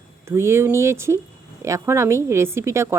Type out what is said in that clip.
ধুয়েও নিয়েছি। এখন আমি রেসিপিটা।